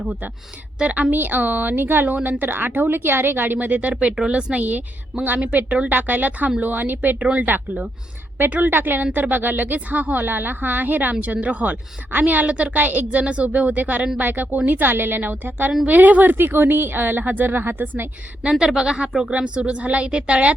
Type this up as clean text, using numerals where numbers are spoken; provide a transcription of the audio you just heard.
होता. तर आम्ही निघालो. नंतर आठवलं की अरे, गाडीमध्ये तर पेट्रोलच नाही आहे. मग आम्ही पेट्रोल टाकायला थांबलो आणि पेट्रोल टाकलं. पेट्रोल टाकल्यानंतर बघा, लगेच हा हॉल आला. हा आहे रामचंद्र हॉल. आम्ही आलो तर काय, एक जणच उभे होते, कारण बायका कोणीच आलेल्या नव्हत्या, कारण वेळेवरती कोणी हजर राहतच नाही. नंतर बघा, हा प्रोग्राम सुरू झाला. इथे तळ्यात.